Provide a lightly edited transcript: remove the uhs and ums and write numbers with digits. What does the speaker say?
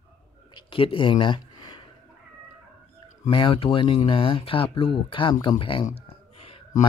คิดเองนะ แมวตัวหนึ่งนะคาบลูกข้ามกำแพง มา